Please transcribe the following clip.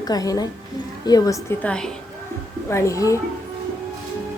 काही नाही, व्यवस्थित आहे. आणि ही.